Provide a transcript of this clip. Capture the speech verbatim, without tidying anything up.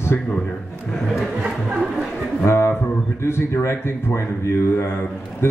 Single here. Uh, from a producing, directing point of view, uh, this.